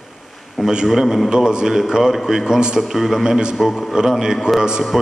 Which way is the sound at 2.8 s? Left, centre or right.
Centre.